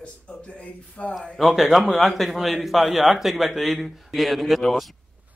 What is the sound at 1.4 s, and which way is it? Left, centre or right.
A man's voice, centre.